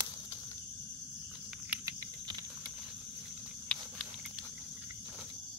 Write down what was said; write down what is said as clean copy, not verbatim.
(no speech)